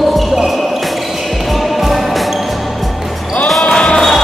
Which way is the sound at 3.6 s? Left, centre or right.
Centre.